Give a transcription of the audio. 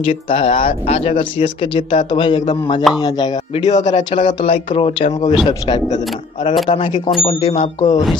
जीतता है। आज अगर सीएसके जीतता है तो भाई एकदम मजा ही आ जाएगा। वीडियो अगर अच्छा लगा तो लाइक करो, चैनल को भी सब्सक्राइब कर देना और अगर बताना कि कौन कौन टीम आपको।